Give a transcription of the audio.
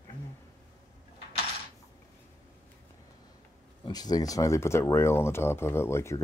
Don't you think it's funny they put that rail on the top of it like you're